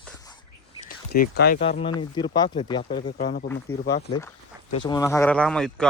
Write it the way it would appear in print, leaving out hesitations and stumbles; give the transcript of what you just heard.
ते काय कारणाने तीर पाकले ते आपल्याला काही कळणार, पण मग तीर पाकले. त्याच्यामुळे हागरायला आम्हाला इतकं.